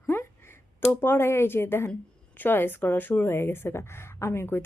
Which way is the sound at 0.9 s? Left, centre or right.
Left.